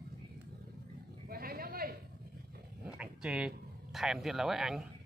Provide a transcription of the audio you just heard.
អញជេរថែមទៀតឡើយអញ។